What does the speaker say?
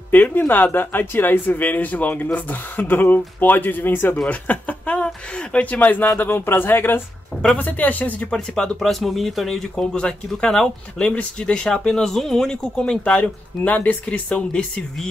Determinada a tirar esse Vanish Longinus do pódio de vencedor. Antes de mais nada, vamos para as regras. Para você ter a chance de participar do próximo mini torneio de combos aqui do canal, lembre-se de deixar apenas um único comentário na descrição desse vídeo.